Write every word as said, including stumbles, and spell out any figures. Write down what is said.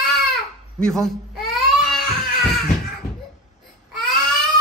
蜜蜂。